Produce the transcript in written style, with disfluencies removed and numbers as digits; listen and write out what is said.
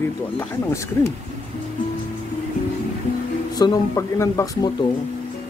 Dito, ang laki ng screen. So nung pag in-unbox mo to,